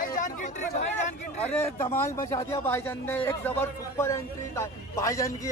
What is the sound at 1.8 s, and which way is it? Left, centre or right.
A man's voice, centre.